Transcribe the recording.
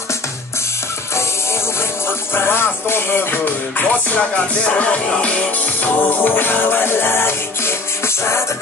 ファーストムーブ、どちらが出るのか。